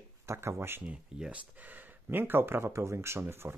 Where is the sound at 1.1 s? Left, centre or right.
Centre.